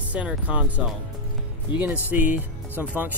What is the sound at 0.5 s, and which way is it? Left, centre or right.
Speech, right.